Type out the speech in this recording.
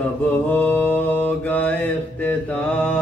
कब होगा इख्तिताम।